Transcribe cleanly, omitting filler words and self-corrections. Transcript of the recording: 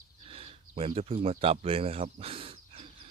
เหมือนจะเพิ่งมาจับเลยนะครับ